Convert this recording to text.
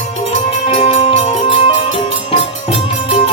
(no speech)